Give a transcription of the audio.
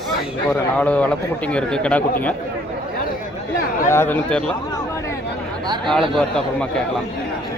ஒரு 4 வளர்ப்பு குட்டிங்க இருக்குது, கிடா குட்டிங்க. யாருன்னு தெரில. நாளுக்கு வரட்டு அப்புறமா கேட்கலாம்.